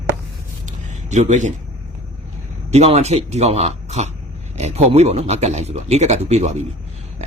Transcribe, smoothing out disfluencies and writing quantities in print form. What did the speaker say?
ဒီလိုတွဲခြင်းဒီကောင်ကထိတ်ဒီကောင်ဟာခါအဲဖော်မွေးပေါ့နော်ငါကတ်လိုင်းဆိုတော့လေးကက်ကသူပေးသွားပြီ။